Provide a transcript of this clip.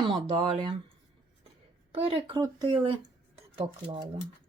Далі. Перекрутили та поклали.